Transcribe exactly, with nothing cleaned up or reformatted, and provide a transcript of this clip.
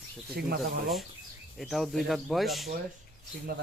শিং মাথা ভালো। এটাও দুই দাঁত বয়স। বয়স, শিং মাথা।